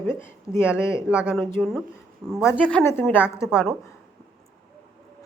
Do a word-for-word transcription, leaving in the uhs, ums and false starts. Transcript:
দেয়ালে লাগানোর জন্য বা যেখানে তুমি রাখতে পারো।